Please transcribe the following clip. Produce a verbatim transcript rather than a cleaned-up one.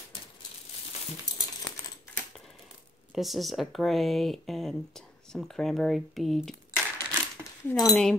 This is a gray and some cranberry bead. No name.